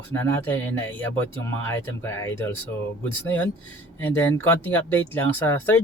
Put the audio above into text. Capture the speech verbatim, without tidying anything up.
Na natin and naiabot yung mga item kay Idol. So goods na yun. And then konting update lang sa third.